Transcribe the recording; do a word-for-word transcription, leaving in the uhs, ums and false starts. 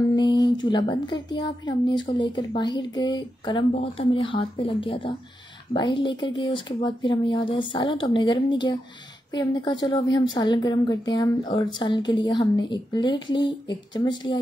हमने चूल्हा बंद कर दिया। फिर हमने इसको लेकर बाहर गए, गर्म बहुत था, मेरे हाथ पे लग गया था, बाहर लेकर गए। उसके बाद फिर हमें याद आया सालन तो हमने गर्म नहीं किया। फिर हमने कहा चलो अभी हम सालन गर्म करते हैं। और सालन के लिए हमने एक प्लेट ली, एक चम्मच लिया।